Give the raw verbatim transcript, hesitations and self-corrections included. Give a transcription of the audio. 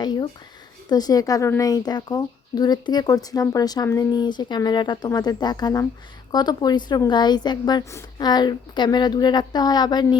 যাই হোক, তো সে কারণেই দেখো দূরের থেকে করছিলাম, পরে সামনে নিয়ে এসে ক্যামেরাটা তোমাদের দেখালাম। কত পরিশ্রম গাইস, একবার আর ক্যামেরা দূরে রাখতে হয়, আবার নিয়ে।